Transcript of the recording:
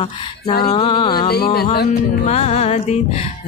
ना मोहम्मदिन।